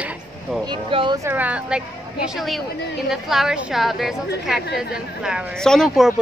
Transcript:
Oo. It grows around, like usually in the flower shop, there's also cactus and flowers. So anong purpose?